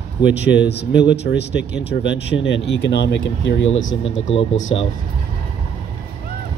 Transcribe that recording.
Which is Militaristic Intervention and Economic Imperialism in the Global South.